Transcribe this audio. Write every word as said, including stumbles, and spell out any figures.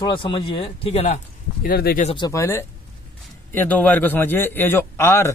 थोड़ा समझिए, ठीक है ना। इधर देखिए, सबसे पहले ये दो वायर को समझिए, ये जो आर।